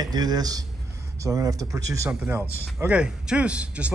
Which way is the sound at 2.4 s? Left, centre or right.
Centre.